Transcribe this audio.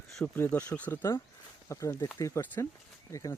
সুপ্রিয় দর্শক শ্রোতা, আপনারা দেখতেই পাচ্ছেন এখানে।